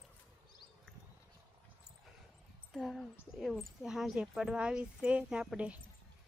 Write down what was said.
તો એવું છે, સાંજે પડવા આવી છે ને આપણે.